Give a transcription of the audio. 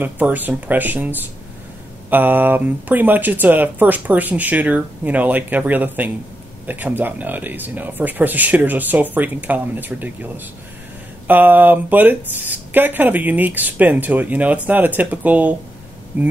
First impressions. Pretty much it's a first-person shooter, you know, like every other thing that comes out nowadays. You know, first-person shooters are so freaking common, it's ridiculous. But it's got kind of a unique spin to it, you know. It's not a typical